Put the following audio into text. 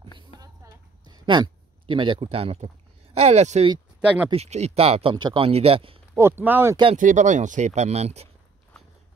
Nem, kimegyek utánatok. El lesz ő itt, tegnap is itt álltam csak annyi, de ott már olyan kentrében nagyon szépen ment.